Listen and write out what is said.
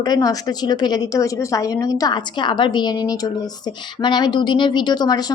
নষ্ট ছিল, ফেলে দিতে হয়েছিলো, তাই জন্য কিন্তু আজকে আবার বিরিয়ানি নিয়ে চলে এসেছে। মানে আমি দুদিনের ভিডিও তোমাদের সঙ্গে।